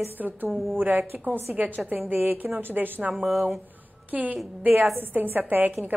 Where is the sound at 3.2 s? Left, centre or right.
Centre.